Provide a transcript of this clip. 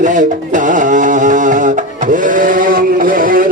రక్త. ఓం.